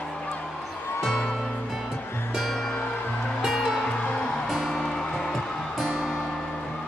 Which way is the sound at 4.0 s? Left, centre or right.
Left.